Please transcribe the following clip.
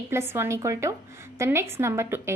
8 plus 1 equal to the next number to